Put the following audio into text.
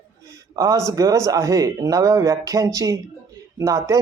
आज गरज आहे नव्या व्याख्यांची, नात्यांची.